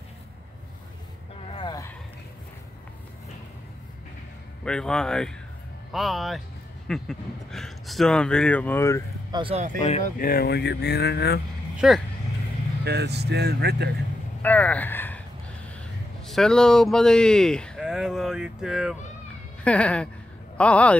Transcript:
Wave hi. Hi. Still on video mode. Oh, still on video mode? Yeah, want to get me in right now? Sure. Yeah, it's standing right there. Hello, buddy. Hello, YouTube. Oh, wow.